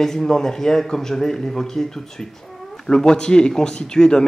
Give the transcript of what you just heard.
Mais il n'en est rien, comme je vais l'évoquer tout de suite. Le boîtier est constitué d'un